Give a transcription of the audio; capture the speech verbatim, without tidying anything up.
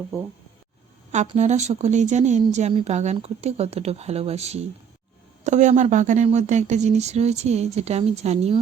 আপনারা সকলেই জানেন যে আমি বাগান করতে কতটা ভালোবাসি। তবে আমার বাগানের মধ্যে একটা জিনিস রয়েছে যেটা আমি জানিও।